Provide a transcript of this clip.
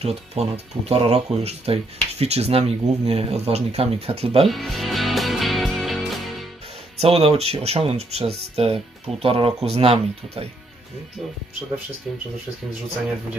Od ponad półtora roku już tutaj ćwiczy z nami głównie odważnikami kettlebell. Co udało Ci się osiągnąć przez te półtora roku z nami tutaj? No to przede wszystkim zrzucenie